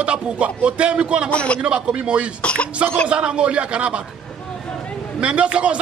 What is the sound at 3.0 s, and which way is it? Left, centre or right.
Speech, right.